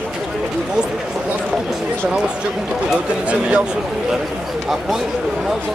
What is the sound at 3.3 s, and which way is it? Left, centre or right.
Speech, centre.